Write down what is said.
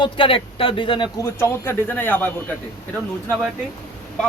চমৎকার একটা ডিজাইনে, খুবই চমৎকার ডিজাইনে এই আবায় বোরকাটি। এটা নুরজাহান আবায়াটি।